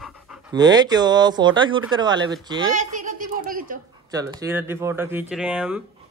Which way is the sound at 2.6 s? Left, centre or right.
Right.